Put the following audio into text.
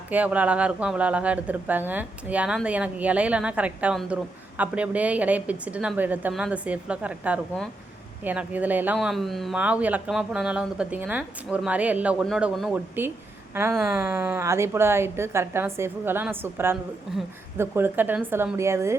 அவ்வளோ அழகாக இருக்கும், அவ்வளோ அழகாக எடுத்திருப்பாங்க. ஏன்னா அந்த எனக்கு இலையிலனா கரெக்டாக வந்துடும். அப்படி அப்படியே இலைய பிச்சுட்டு நம்ம எடுத்தோம்னா அந்த ஷேப்பில் கரெக்டாக இருக்கும். எனக்கு இதில் எல்லாம் மாவு இலக்கமாக போனதுனால வந்து பார்த்திங்கன்னா ஒரு மாதிரியே எல்லாம் ஒன்றோட ஒன்று ஒட்டி, ஆனால் அதே போல் ஆகிட்டு கரெக்டான ஷேஃபுக்கெல்லாம் ஆனால் சூப்பராக இருந்தது. இது கொழுக்கட்டைன்னு சொல்ல முடியாது.